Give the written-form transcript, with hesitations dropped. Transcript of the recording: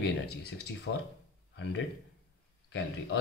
Energy 6400 calorie. और।